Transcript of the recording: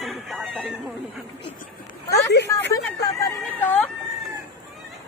Tatay mo. Ah, si Mama nagpaparinig, oh.